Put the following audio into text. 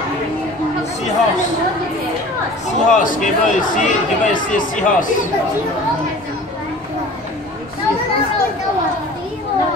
Seahorse. Seahorse, Gabriel, you see, Gabriel, see a seahorse.